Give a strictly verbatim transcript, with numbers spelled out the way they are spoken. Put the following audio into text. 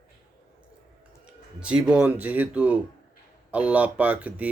জীবন যেহেতু আল্লাহ পাক দিয়ে।